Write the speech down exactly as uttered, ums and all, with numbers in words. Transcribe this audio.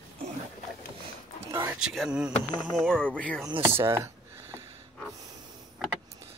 Alright, you got one more over here on this side.